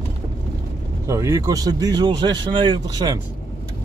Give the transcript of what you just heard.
Zo, hier kost de diesel 96 cent.